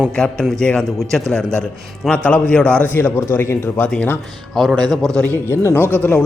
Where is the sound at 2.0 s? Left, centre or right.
Left.